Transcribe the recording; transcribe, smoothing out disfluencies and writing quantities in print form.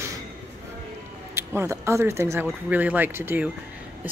One of the other things I would really like to do is